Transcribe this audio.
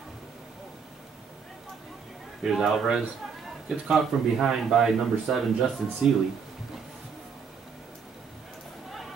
Here's Alvarez. Gets caught from behind by number 7, Justin Seeley.